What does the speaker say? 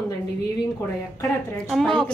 ఉందండి వీవింగ్ కూడా, ఎక్కడ థ్రెడ్స్. అమ్మ.